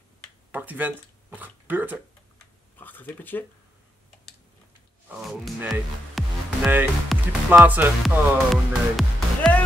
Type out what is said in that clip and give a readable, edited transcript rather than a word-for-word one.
Pak die vent. Wat gebeurt er? Prachtig wippertje. Oh nee. Nee. Keeper plaatsen. Oh nee.